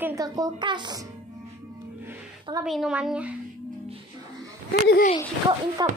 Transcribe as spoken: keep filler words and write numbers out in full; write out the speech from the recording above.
Ke kulkas. Tengah minumannya. Aduh guys, kok ini.